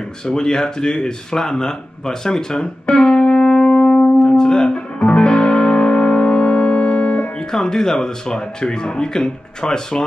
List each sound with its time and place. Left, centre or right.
0.2 s speech: left
1.5 s music: centre; by 4.1 s left
4.2 s music: left
5.1 s music: left
7.3 s speech: left